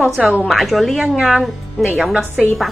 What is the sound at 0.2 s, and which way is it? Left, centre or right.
Speech, right.